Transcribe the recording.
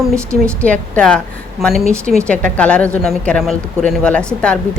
মিষ্টি মিষ্টি একটা, মানে মিষ্টি মিষ্টি একটা কালারের জন্য আমি ক্যারামেল করে নেওয়া লাগছি। তার ভিতরে।